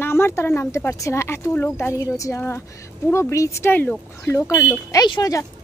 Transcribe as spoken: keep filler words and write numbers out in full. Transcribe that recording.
আমার তারা নামতে পারছে না, এত লোক দাঁড়িয়ে রয়েছে জানো না, পুরো ব্রিজটাই লোক লোক আর লোক। এই সরে যা।